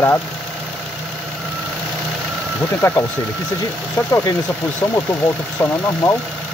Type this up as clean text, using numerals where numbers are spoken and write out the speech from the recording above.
Vou tentar calçar ele aqui. Só coloquei nessa posição, o motor volta a funcionar normal.